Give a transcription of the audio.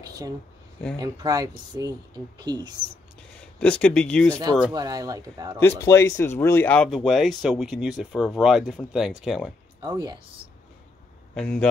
Yeah. And privacy and peace. This could be used for... That's what I like about all of it. This place is really out of the way, so we can use it for a variety of different things, can't we? Oh, yes. And